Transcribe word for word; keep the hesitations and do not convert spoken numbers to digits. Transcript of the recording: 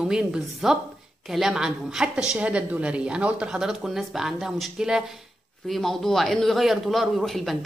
يومين بالظبط كلام عنهم. حتى الشهادة الدولاريه، أنا قلت لحضراتكم الناس بقى عندها مشكلة في موضوع انه يغير دولار ويروح البنك.